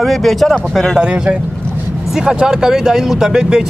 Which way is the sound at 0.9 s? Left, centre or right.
Centre.